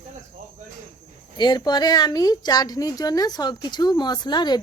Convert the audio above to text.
এরপরে আমি চাটনির জন্য সব কিছু মশলা রেডি।